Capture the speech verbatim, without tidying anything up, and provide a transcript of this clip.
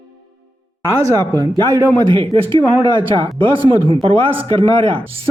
आज आपण या व्हिडिओमध्ये एस टी महामंडळाच्या बसमधून प्रवास करणाऱ्या.